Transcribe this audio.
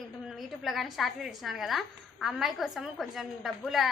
యూట్యూబ్లో కానీ short video ఇచ్చినాను కదా, ఆ అమ్మాయి కోసము కొంచెం డబ్బుల.